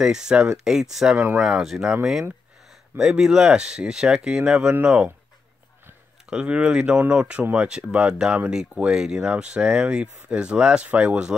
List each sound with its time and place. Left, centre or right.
0.0 s speech: centre
3.0 s speech: centre
6.3 s speech: centre